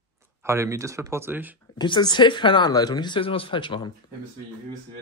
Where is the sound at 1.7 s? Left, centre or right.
Centre.